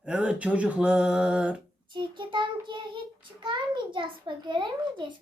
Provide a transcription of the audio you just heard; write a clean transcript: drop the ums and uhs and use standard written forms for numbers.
Evet çocuklar. Şirket amcayı hiç çıkarmayacağız mı? Göremeyeceğiz.